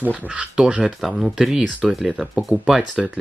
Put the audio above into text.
Смотрим, что же это там внутри, стоит ли это покупать, стоит ли.